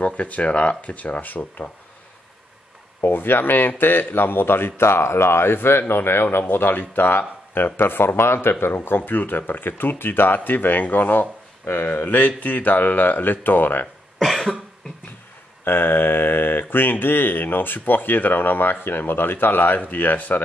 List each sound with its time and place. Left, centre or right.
0.0 s speech: left
3.0 s speech: left
6.5 s speech: left
14.2 s cough: centre
15.6 s speech: left